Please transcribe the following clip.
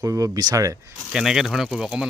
কৰিব বিচাৰে, কেনেকৈ ধৰণে কৰিব অকণমান।